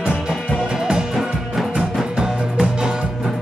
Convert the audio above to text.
(no speech)